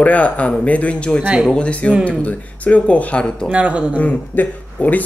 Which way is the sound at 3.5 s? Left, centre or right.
Right.